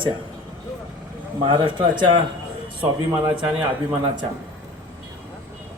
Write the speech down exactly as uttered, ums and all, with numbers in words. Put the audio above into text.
महाराष्ट्राच्या स्वाभिमानाच्या आणि अभिमानाच्या.